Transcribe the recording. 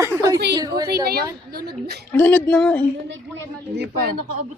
Okay na yan. Lunod na. Lunod na nga eh. Lunod po yan. Hindi pa. Nakaabot.